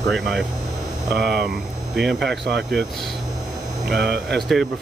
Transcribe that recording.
Great knife. The impact sockets, as stated before.